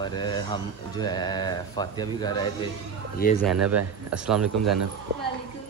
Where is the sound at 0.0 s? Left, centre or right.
Centre.